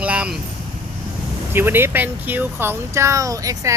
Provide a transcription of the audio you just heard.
ลำคิววันนี้เป็นคิวของเจ้า XL